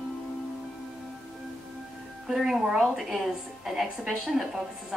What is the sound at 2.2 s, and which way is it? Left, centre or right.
A woman's voice, centre.